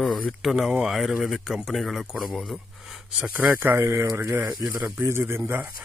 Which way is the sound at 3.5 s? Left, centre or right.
Right.